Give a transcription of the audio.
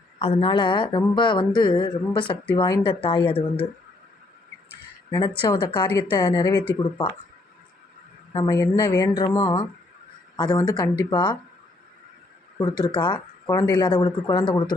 அதனால் ரொம்ப வந்து ரொம்ப சக்தி வாய்ந்த தாய். அது வந்து நினச்ச அந்த காரியத்தை நிறைவேற்றி கொடுப்பா. நம்ம என்ன வேண்டுறோமோ அதை வந்து கண்டிப்பாக கொடுத்துருக்கா. குழந்தை இல்லாதவங்களுக்கு குழந்த கொடுத்துருக்கா.